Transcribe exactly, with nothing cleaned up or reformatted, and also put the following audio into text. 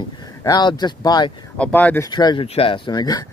I'll just buy, I'll buy this treasure chest. And I go,